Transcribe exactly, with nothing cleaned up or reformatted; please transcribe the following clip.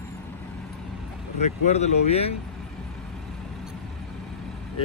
Recuérdelo bien.